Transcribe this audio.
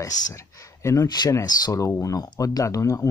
Essere. E non ce n'è solo uno, ho dato.